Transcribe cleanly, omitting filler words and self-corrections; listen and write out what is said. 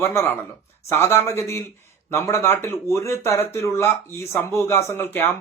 ഗവർണറാണല്ലോ. സാധാരണഗതിയിൽ നമ്മുടെ നാട്ടിൽ ഒരു തരത്തിലുള്ള ഈ സംഭവവികാസങ്ങൾ.